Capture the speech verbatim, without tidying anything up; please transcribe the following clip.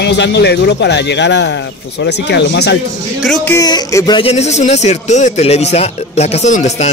Estamos dándole duro para llegar a, pues ahora sí que a lo más alto. Creo que, eh, Brian, ese es un acierto de Televisa, la casa donde están.